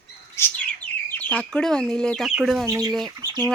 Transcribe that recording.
തക്കുടു വന്നില്ലേ, തക്കുടു വന്നില്ലേ? നിങ്ങൾ.